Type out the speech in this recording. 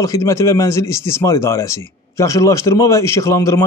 Xidməti və Mənzil İstismar İdarəsi, Yaşıllaşdırma və İşıqlandırma.